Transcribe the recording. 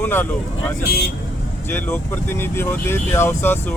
आलो आणि जे लोकप्रतिनिधी होते ते औसा.